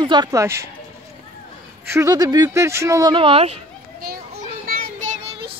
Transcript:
Uzaklaş. Şurada da büyükler için olanı var. Onu ben denemiştim.